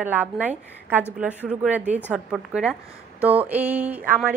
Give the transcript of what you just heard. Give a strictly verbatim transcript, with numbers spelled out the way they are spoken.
লাভ নাই, কাজগুলো শুরু করে দিই ঝটপট করে। তো এই আমার।